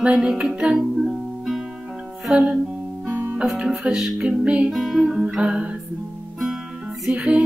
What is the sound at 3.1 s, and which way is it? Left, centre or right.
Music, right.